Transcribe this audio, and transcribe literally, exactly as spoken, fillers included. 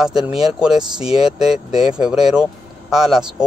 Hasta el miércoles siete de febrero a las